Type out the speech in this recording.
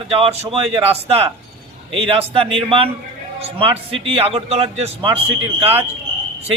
যাওয়ার সময় যে রাস্তা, এই রাস্তা নির্মাণ, স্মার্ট সিটি, আগরতলার যে স্মার্ট সিটির কাজ, সেই।